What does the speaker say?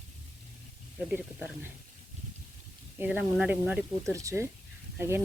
எப்படி இருக்குது பாருங்கள். இதெல்லாம் முன்னாடி முன்னாடி பூத்துருச்சு. அகைன்.